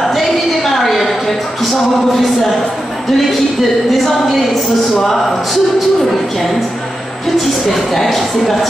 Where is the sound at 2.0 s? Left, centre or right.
Centre.